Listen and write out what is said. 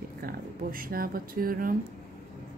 Tekrar bu boşluğa batıyorum.